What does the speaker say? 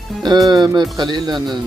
ما يبقى لي الا.